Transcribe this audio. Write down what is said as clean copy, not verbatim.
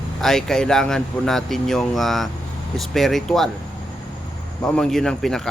Ay kailangan po natin yung spiritual. Mao man yun ang pinaka.